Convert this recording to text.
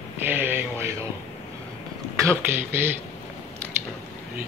Yeah, anyway though. Cupcake, man.